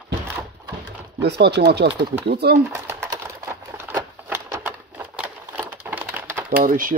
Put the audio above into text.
Desfacem această cutiuță, care și